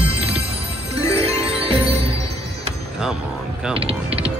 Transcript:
Come on, come on.